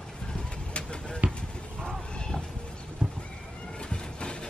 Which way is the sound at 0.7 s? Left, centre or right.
Left.